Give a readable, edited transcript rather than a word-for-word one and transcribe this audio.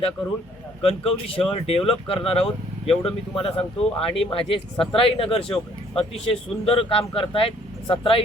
करून कणकवली शहर डेव्हलप करणार आहोत, एवढं मी तुम्हाला सांगतो. आणि माझे 17ही नगरसेवक अतिशय सुंदर काम करतायत. 17ही.